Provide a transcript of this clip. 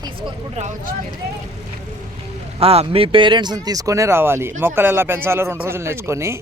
తీసుకొని కూడా రావచ్చు మీరు. మీ పేరెంట్స్ని తీసుకొనే రావాలి. మొక్కలు ఎలా పెంచాలో 2 రోజులు నేర్చుకొని.